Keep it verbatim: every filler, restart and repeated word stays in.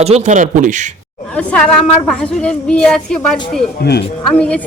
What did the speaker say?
গাজোল থানার police. Sir, আমার ভাসুরের বিয়ে আজকে বাড়িতে। আমি গেছি।